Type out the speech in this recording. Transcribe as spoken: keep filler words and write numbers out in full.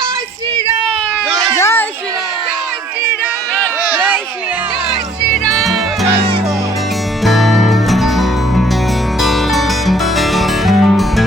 Shriram. Joy Shriram. Joy Shriram. Joy Shriram. Joy Shriram.